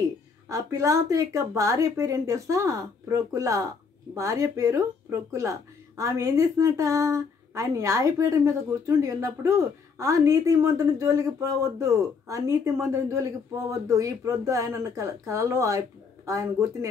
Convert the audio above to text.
ఆ పిలాతు యొక్క భార్య పేరు ఏంటి తెలుసా? ప్రొకుల. భార్య పేరు ప్రొకుల. ఆమె ఏం చేసిందట? ఆయన న్యాయపీఠం మీద కూర్చుండి ఉన్నప్పుడు ఆ నీతిమంతుని జోలికి పోవద్దు, ఆ నీతిమంతుని జోలికి పోవద్దు, ఈ ప్రొద్దు ఆయన కలలో ఆయన గుర్తు.